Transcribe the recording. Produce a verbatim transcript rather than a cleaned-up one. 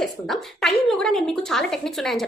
చేసుకుందాం. టైయింగ్లో కూడా నేను మీకు చాలా టెక్నిక్స్ ఉన్నాయని.